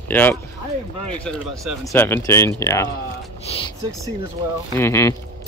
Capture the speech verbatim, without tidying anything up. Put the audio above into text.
Yep. I am very excited about seventeen. seventeen, yeah. Uh, sixteen as well. Mm-hmm.